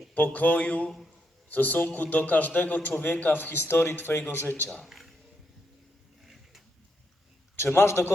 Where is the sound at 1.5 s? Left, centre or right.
Left.